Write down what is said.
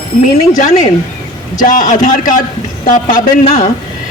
Meaning জানেন? যা আধার card তা পাবেন না।